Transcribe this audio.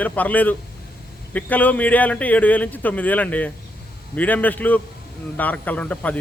పర్లేదు. పిక్కలు మీడియాలు అంటే 7,000 నుంచి 9,000 అండి. మీడియం బెస్ట్లు డార్క్ కలర్ ఉంటే 10.